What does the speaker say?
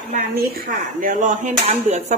ประมาณนี้ค่ะ เดี๋ยวรอให้น้ำเดือดสัก